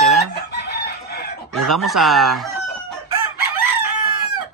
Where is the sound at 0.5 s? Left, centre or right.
Left.